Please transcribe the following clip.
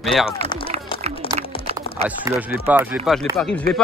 Merde. Ah, celui-là, je l'ai pas, je l'ai pas, je l'ai pas, Rip, je l'ai pas.